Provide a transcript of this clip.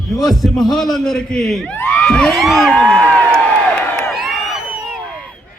యువ సింహాలందరికీ జై భీమ్.